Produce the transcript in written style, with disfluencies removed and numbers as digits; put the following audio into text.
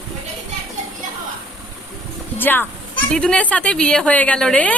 যা, দিদুনের সাথে বিয়ে হয়ে গেল রে।